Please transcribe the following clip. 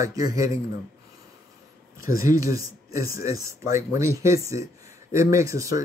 Like you're hitting them. Because he just, it's like when he hits it, it makes a certain